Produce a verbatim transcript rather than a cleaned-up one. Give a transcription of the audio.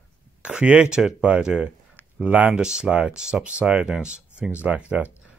created by the landslide, subsidence, things like that.